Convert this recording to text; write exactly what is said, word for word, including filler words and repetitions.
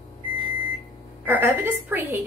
Our oven is preheated.